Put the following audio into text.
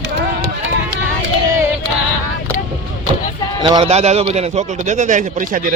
અને મારા દાદા તો બધાને ચોકલેટ દેતા જાય છે પ્રસાદી.